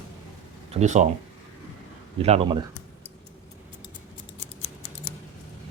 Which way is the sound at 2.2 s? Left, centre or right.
Centre.